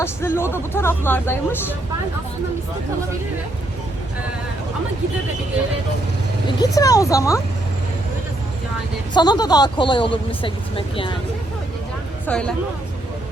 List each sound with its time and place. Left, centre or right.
0.0 s speech: centre
6.6 s speech: centre
9.1 s speech: centre
12.2 s speech: centre